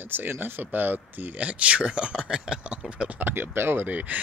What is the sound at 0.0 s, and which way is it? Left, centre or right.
Speech, right.